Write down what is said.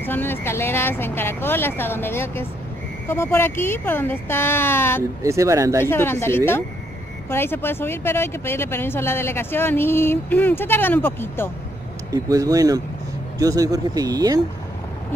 Son escaleras en caracol hasta donde digo que es como por aquí, por donde está ese barandalito que se ve. Por ahí se puede subir, pero hay que pedirle permiso a la delegación y se tardan un poquito. Y pues bueno, yo soy Jorge F. Guillén.